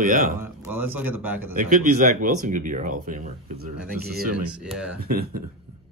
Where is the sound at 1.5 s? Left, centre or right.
Right.